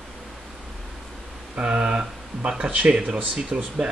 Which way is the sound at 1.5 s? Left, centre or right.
Right.